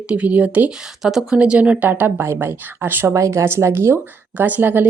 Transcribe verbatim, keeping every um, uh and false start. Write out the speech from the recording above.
একটি ভিডিওতেই। ততক্ষণের জন্য tata, bye bye. আর সবাই গাছ লাগিয়েও, গাছ লাগালে।